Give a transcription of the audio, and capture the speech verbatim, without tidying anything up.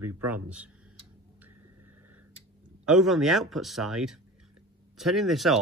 Bronze. Over on the output side, turning this off.